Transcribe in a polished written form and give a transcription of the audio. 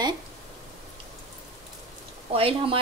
Oil हमारा।